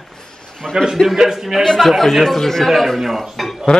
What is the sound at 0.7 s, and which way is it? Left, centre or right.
Speech, right.